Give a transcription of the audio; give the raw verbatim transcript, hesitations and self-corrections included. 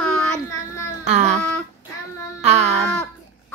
A. A.